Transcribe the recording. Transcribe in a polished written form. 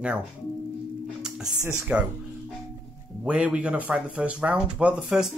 Now, Cisco, where are we going to find the first round? Well, the first